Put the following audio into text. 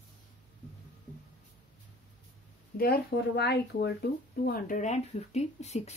Therefore y equal to 256.